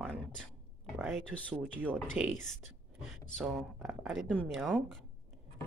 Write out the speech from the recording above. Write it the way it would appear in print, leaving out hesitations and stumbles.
Want, right, to suit your taste. So I've added the milk.